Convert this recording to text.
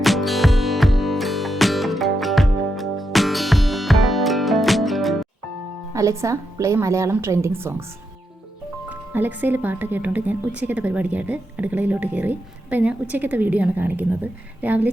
Alexa, play Malayalam trending songs. അലക്സയിൽ പാട്ട് കേട്ടുകൊണ്ട് ഞാൻ ഉച്ചയ്ക്കത്തെ പരിപാടിക്കായിട്ട് അടുക്കളയിലോട്ട് കയറി. അപ്പോൾ ഞാൻ ഉച്ചയ്ക്കത്തെ വീഡിയോ ആണ് കാണിക്കുന്നത്. രാവിലെ.